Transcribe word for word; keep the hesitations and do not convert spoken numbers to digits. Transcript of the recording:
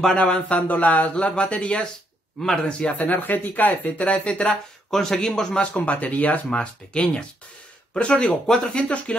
Van avanzando las, las baterías, más densidad energética, etcétera, etcétera. Conseguimos más con baterías más pequeñas. Por eso os digo, cuatrocientos kilómetros.